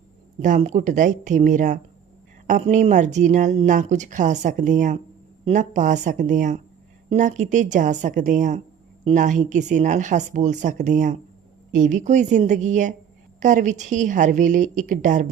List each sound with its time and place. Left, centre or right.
0.3 s speech: right